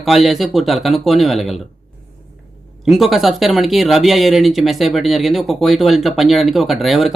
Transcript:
Call చేసి పూర్తిగా కనుక్కొని వెళ్ళగలరు. ఇంకొక సబ్స్క్రైబర్ మనకి రబియా ఏరియా నుంచి మెసేజ్ పెట్టడం జరిగింది. ఒక కువైట్ వాళ్ళ ఇంట్లో పనిచేయడానికి ఒక డ్రైవర్.